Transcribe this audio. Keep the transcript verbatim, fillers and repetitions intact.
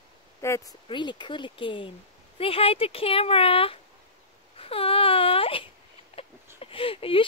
That's really cool looking. Say hi to camera. Hi. Are you